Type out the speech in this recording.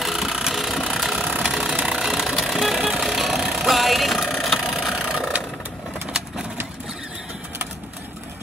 Riding.